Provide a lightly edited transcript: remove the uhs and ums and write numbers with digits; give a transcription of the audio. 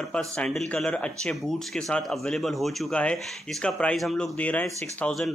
पास sandal colour अच्छे boots के साथ अवेलेबल हो चुका है। इसका प्राइस हम लोग दे रहे हैं 6000।